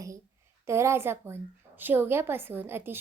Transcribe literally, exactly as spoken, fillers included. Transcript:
आहे. तर आज आपण शेवग्यापासून अतिशय.